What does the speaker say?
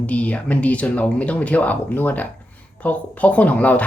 ดีอ่ะมันดีจนเราไม่ต้องไปเที่ยวอาบอบนวดอ่ะเพราะคนของเรา